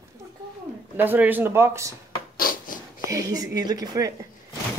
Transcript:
That's what it is in the box. He's looking for it.